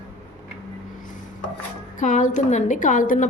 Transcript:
కాలుతుందండి. కాలుతున్న.